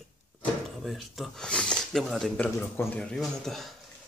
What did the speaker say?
Tutto aperto. Vediamo la temperatura a quanto è arrivata.